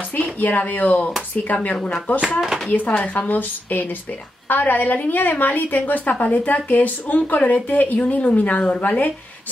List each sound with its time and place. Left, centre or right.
0.1 s a woman's voice: left